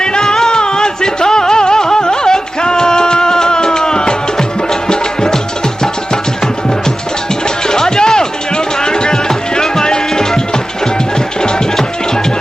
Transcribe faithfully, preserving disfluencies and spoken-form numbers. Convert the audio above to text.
سی دھوکھا۔ آ جاؤ۔